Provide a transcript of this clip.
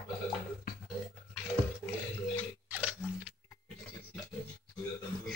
On va pas donc je vais retrouver, j'aurais aimé que tu fasses une petite exception. Vous êtes un peu.